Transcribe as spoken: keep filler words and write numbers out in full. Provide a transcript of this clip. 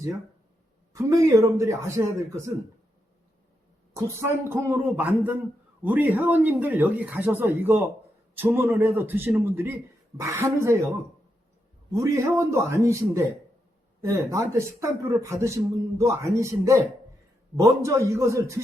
분명히 여러분들이 아셔야 될 것은 국산 콩으로 만든, 우리 회원님들 여기 가셔서 이거 주문을 해서 드시는 분들이 많으세요. 우리 회원도 아니신데, 예, 나한테 식단표를 받으신 분도 아니신데 먼저 이것을 드시